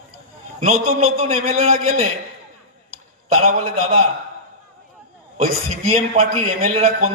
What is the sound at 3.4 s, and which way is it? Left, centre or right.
Speech, right.